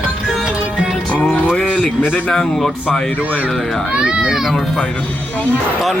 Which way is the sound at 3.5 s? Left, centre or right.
Centre.